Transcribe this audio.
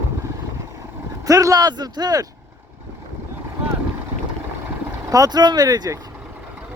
Tır lazım, tır. Patron verecek.